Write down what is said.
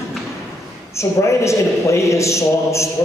So Brian is going to play his song,